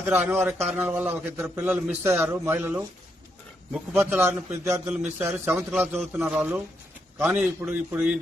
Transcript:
అనివార్య కారణాల వల్ల ఒక ఇద్దరు పిల్లలు మిస్ అయ్యారు. మహిళలు ముక్కుపచ్చలారిన విద్యార్థులు మిస్ అయ్యారు. 7th class చదువుతున్నారు వాళ్ళు. కానీ ఇప్పుడు ఈ